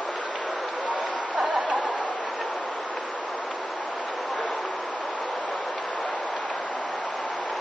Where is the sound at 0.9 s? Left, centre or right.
Right.